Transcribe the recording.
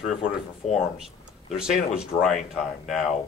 Three or four different forms. They're saying it was drying time. Now,